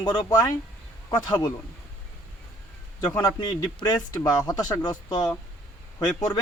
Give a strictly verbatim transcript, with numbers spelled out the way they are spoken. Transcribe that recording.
নম্বর উপায়, কথা বলুন। যখন আপনি ডিপ্রেসড বা হতাশাগ্রস্ত হয়ে পড়বেন।